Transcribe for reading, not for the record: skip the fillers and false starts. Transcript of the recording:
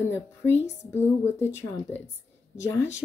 When the priests blew with the trumpets, Joshua